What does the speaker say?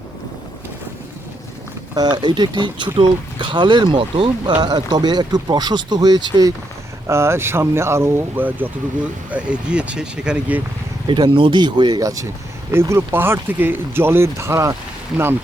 এটা একটি ছোট খালের মতো, তবে একটু প্রশস্ত হয়েছে। সামনে আরও যতটুকু এগিয়েছে সেখানে গিয়ে এটা নদী হয়ে গেছে। এগুলো পাহাড় থেকে জলের ধারা নাম।